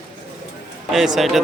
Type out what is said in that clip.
এই সাইডে।